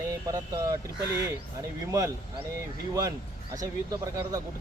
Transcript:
आणि परत AAA आणि विमल आणि V1 अशा विविध प्रकारचा गुटखा.